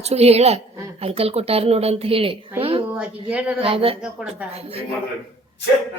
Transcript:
ಹೇಳ, ಅಂಕಲ್ ಕೊಟ್ಟಾರ ನೋಡಂತ ಹೇಳಿ. ಅಯ್ಯೋ, ಆಕಿಗೆ ಹೇಳ್ರಲ್ಲ, ಹಂಗ ಕೊಡತ್ತ.